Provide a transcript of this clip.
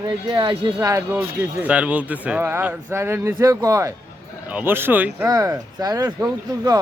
এই যে আইসে স্যার বলতেছে। স্যার বলতেছে। আর স্যারের নিচেও কয়। অবশ্যই। হ্যাঁ, স্যারের 70।